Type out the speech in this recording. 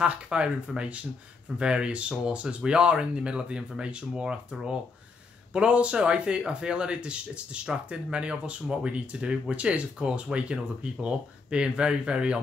Via information from various sources. We are in the middle of the information war after all. But also, I feel that it's distracting many of us from what we need to do, which is, of course, waking other people up, being very, very